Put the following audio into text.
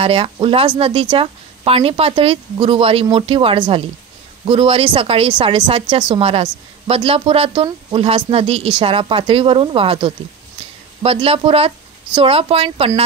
उल्हास नदीच्या पाणी पातळीत गुरुवारी मोठी वाढ झाली. गुरुवारी सकाळी 7:30च्या सुमारास बदलापुरातून उल्हास नदी इशारा पातळीवरून वाहत होती. बदलापुरात 16.50.